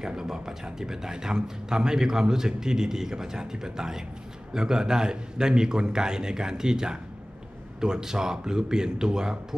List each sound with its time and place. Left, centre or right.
0.0 s speech: centre